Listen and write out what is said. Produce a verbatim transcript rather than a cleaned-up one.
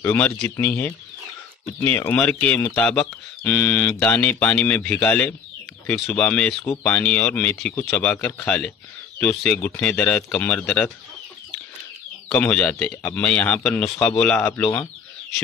उम्र जितनी है उतनी उम्र के मुताबिक दाने पानी में भिगा ले, फिर सुबह में इसको पानी और मेथी को चबा कर खा ले, तो उससे घुटने दर्द, कमर दर्द कम हो जाते। अब मैं यहाँ पर नुस्खा बोला आप लोग।